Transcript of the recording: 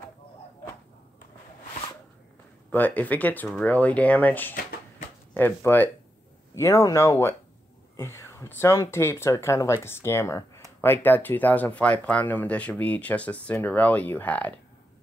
But if it gets really damaged, but you don't know what... Some tapes are kind of like a scammer. Like that 2005 Platinum Edition VHS of Cinderella you had.